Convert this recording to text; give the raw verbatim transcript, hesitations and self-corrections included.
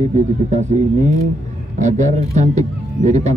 Beautifikasi ini agar cantik. Jadi.